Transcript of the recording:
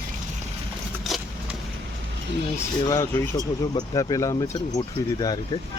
અને સેવા જોઈ શકો છો, બધા પહેલાં અમે છે ને ગોઠવી દીધા આ રીતે.